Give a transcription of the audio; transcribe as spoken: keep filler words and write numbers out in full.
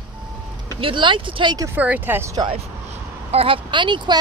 You'd like to take it for a test drive or have any questions.